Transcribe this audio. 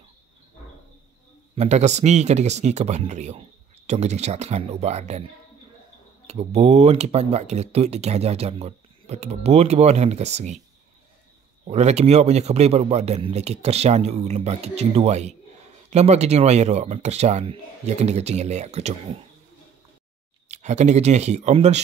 Mynta ka sngi ka dei ka sngi kaba hynriew jong ka jingshah thngan u Bah Ardent. Kiba bun ki paidbah ki la tuid da ki hajar hajar ngut bad kiba bun kiba wan ha kane ka sngi. Wat la kim ïoh ban ïa khublei bad u Bah Ardent, hynrei ki kyrshan ïa u lyngba ki jingduwai, lyngba ki jingrwai ïaroh ban kyrshan ïa kane ka jingïaleh ka jong u. Ha kane ka jingïakhih ym don.